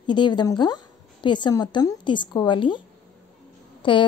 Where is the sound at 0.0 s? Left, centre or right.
Centre.